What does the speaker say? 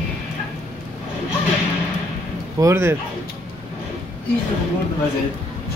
بردت. این برد وزن.